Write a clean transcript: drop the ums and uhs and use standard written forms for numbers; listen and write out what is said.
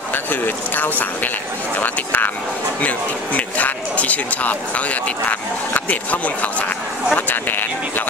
ก็คือ9สาวเนี่ยแหละ แต่ว่าติดตามหนึ่งท่านที่ชื่นชอบเราก็จะติดตามอัปเดตข้อมูลข่าวสารว่าจะ dance เรา